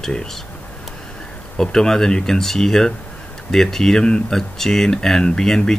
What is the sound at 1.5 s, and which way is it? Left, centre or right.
Speech, centre.